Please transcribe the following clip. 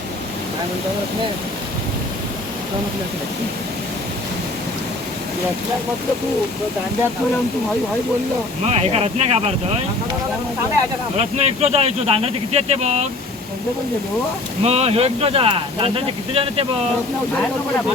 काय म्हणतो रत्न? रत्नाक म्हटलं तू तो दांड्यात येऊन तू भाई भाई बोललो. मग एका रत्ना घाबरतोय? रत्न एकटोच आहे तो, दांडाचे किती आहेत ते बघ. म्हणजे पण गेलो. मग ह्यो एकटोच आहे, दांडाचे किती जण आहेत ते बघ. रत्ना.